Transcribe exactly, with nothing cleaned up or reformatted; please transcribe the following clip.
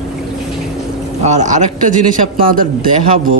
আর আরেকটা জিনিস আপনাদের দেখাবো।